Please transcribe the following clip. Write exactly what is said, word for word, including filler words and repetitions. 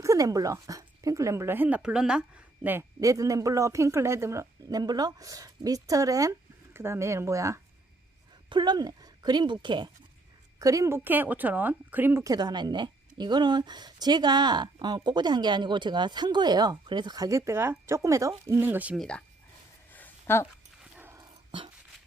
핑크 램블러. 핑크 램블러 했나? 불렀나? 네. 레드 램블러, 핑크 레드 램블러, 미스터 램. 그 다음에 얘는 뭐야? 플럼, 그린 부케. 그린 부케 오천 원. 그린 부케도 하나 있네. 이거는 제가 어, 꼬꼬지 한 게 아니고 제가 산 거예요. 그래서 가격대가 조금해도 있는 것입니다. 다음.